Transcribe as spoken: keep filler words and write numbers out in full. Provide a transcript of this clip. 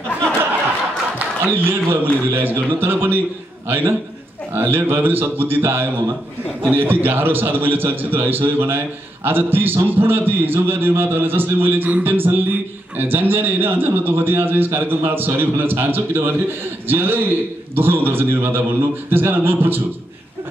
अलि लेट भयो मैले रियलाइज गर्नु, तर पनि होइन लेट भए पनि सद्बुद्धि त आयो ममा, किन यति गाह्रो साथ मैले चलचित्र हैसोय बनाएँ। आज ती सम्पूर्ण ती हिजोका निर्माताहरूले जसले मैले चाहिँ इन्टेन्सनली जान जाने होइन अन्जानमा दुःख दिएँ, आज यस कार्यक्रममा सरी भन्न चाहन्छु, किनभने ज्यादै दुःख हुँदो रहेछ निर्माता बन्नु, त्यस कारण म बुझ्छु।